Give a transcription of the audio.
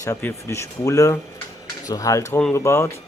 Ich habe hier für die Spule so Halterungen gebaut.